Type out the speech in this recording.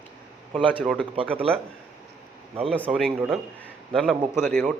பொள்ளாச்சி ரோட்டுக்கு பக்கத்தில் நல்ல சௌகரியங்களுடன் நல்ல 30 அடி ரோட்.